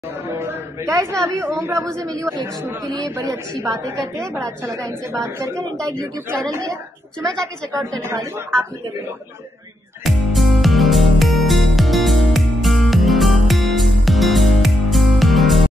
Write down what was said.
Guys मैं अभी ओम प्रभु से मिली हूँ एक शूट के लिए, बड़ी अच्छी बातें करते हैं, बड़ा अच्छा लगा इनसे बात करके। इनका एक यूट्यूब चैनल भी है जो मैं जाके चेकआउट करने वाली हूँ, आप भी करिएगा।